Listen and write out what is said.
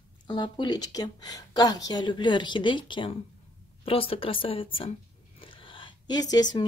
Лапулечки. Как я люблю орхидейки. Просто красавица. И здесь у меня.